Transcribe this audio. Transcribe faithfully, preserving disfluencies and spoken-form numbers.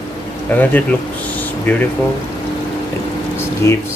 And it looks beautiful. It gives.